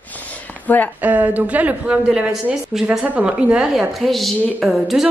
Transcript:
Voilà, donc là le programme de la matinée, je vais faire ça pendant une heure et après j'ai 2 heures.